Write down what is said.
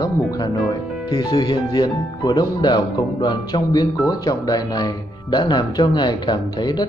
Giám mục Hà Nội, thì sự hiện diện của đông đảo cộng đoàn trong biến cố trọng đại này đã làm cho ngài cảm thấy rất.